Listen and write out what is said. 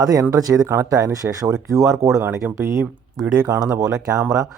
അത് എന്റർ ചെയ്ത് കണക്റ്റ് ആയതിനു ശേഷം ഒരു QR code കാണിക്കും. ഇപ്പോൾ ഈ വീഡിയോ കാണുന്ന പോലെ ക്യാമറ.